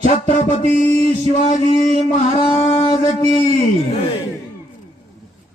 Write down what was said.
छत्रपती शिवाजी महाराज की.